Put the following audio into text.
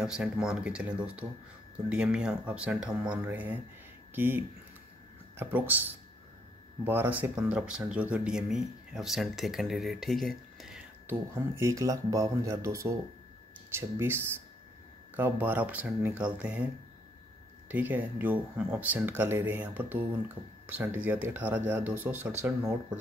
Absent मान के चलें दोस्तों, तो DME absent हम मान रहे हैं कि अप्रोक्स 12 से 15% जो थे DME absent थे कैंडिडेट, ठीक है। तो हम 1,52,226 का 12% निकालते हैं, ठीक है, जो हम एबसेंट का ले रहे हैं यहाँ पर, तो उनका परसेंटेज आती है 18,267 नोट।